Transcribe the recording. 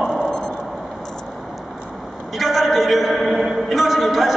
生かされている命に感謝。